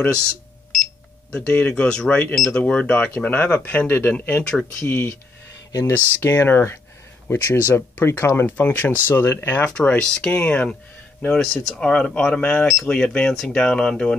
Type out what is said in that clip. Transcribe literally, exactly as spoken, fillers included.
Notice the data goes right into the Word document. I've appended an enter key in this scanner, which is a pretty common function, so that after I scan, notice it's automatically advancing down onto